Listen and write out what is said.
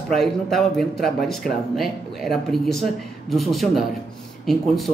Para ele não estava vendo trabalho escravo, né? Era a preguiça dos funcionários. Em condições.